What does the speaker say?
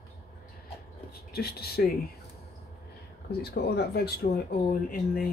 Just to see, because it's got all that vegetable oil in the